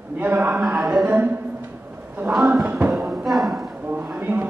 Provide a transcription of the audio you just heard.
النيابة العامة عادة تتعاطف المتهم ومحاميه.